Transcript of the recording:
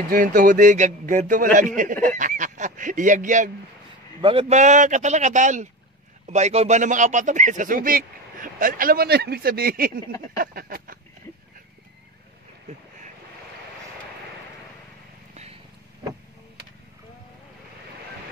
Medyo yung tuhod eh, ganito mo lagi. Iyagyag. Bakit ba katal-katal? Ba, ikaw ba naman apat na sa Subic? Alam mo na ibig sabihin.